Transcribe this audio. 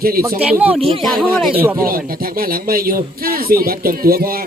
บักแตงโมหนีจากเฮาอะไรสวม พี่น้องกระทักมาหลังไม่อยู่ซื้อบัตรจองตั๋วเพราะว่า